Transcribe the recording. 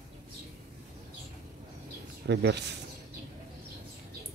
Reverse.